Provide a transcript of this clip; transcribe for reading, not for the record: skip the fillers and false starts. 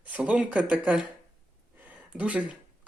Соломка така дуже.